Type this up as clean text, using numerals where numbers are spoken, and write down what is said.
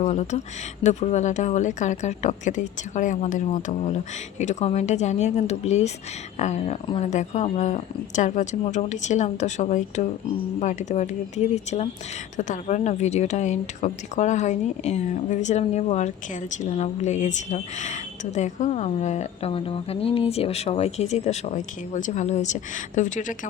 বলো তো? দুপুরবেলাটা হলে কার কার টক খেতে ইচ্ছা করে আমাদের মতো বলো, একটু কমেন্টে জানিও কিন্তু প্লিজ। আর মানে দেখো আমরা 4-5 জন মোটামুটি ছিলাম, তো সবাই একটু বাটিতে বাটিতে দিয়ে দিচ্ছিলাম। তো তারপরে না ভিডিওটা এন্ড অবধি করা হয়নি, ভেবেছিলাম নেবো আর খেয়াল ছিল না, ভুলে গেছিলাম। তো দেখো আমরা টমেটো মাখা নিয়ে নিয়েছি, এবার সবাই খেয়েছি, তো সবাই খেয়ে বলছে ভালো হয়েছে। তো ভিডিওটা কেমন